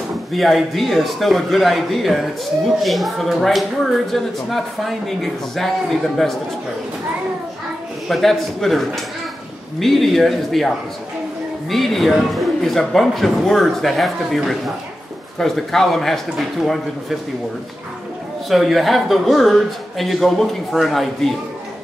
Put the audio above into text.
The idea is still a good idea, and it's looking for the right words, and it's not finding exactly the best expression. But that's literature. Media is the opposite. Media is a bunch of words that have to be written, because the column has to be 250 words. So you have the words, and you go looking for an idea.